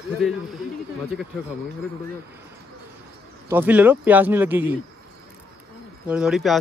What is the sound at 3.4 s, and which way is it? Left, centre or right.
Speech, centre.